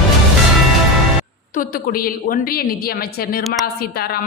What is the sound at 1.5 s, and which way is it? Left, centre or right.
Speech, left.